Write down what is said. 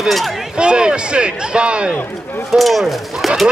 4, 6, 5, 4, 3.